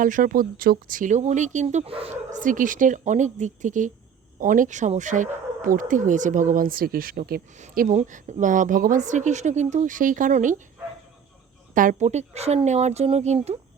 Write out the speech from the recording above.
কালসর্প যোগ ছিল বলেই কিন্তু শ্রীকৃষ্ণের অনেক দিক থেকে অনেক সমস্যায় পড়তে হয়েছে ভগবান শ্রীকৃষ্ণকে। এবং ভগবান শ্রীকৃষ্ণ কিন্তু সেই কারণেই তার প্রোটেকশন নেওয়ার জন্য কিন্তু।